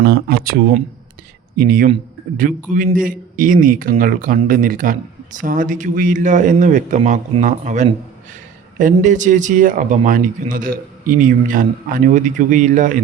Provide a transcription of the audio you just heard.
അച്ചുവും. ഇനിയും രുക്കുവിന്റെ ഈ നീക്കങ്ങൾ കണ്ടു നിൽക്കാൻ സാധിക്കുകയില്ല എന്ന് വ്യക്തമാക്കുന്ന അവൻ, എന്റെ ചേച്ചിയെ അപമാനിക്കുന്നത് ഇനിയും ഞാൻ അനുവദിക്കുകയില്ല.